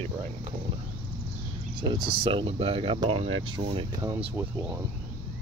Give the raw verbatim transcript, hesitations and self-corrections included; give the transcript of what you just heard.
Right in the corner. So it's a solar bag. I bought an extra one. It comes with one.